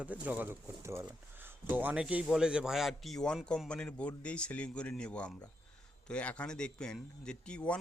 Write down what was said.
সাথে যোগাযোগ করতে পারবেন। তো অনেকেই বলে যে ভাইয়া T1 কোম্পানির বোর্ড দিয়েই সেলিং করে নেব আমরা। তো এখানে দেখবেন যে T1।